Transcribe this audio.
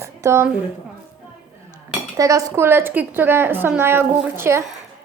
To teraz kuleczki, które są na jogurcie.